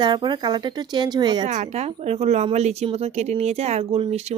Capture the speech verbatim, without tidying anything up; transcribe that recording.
তারপরে কালারটা একটু চেঞ্জ হয়ে গেছে। আটা এরকম লম্বা লিচি মতন কেটে নিয়েছে আর গোল মিষ্টি।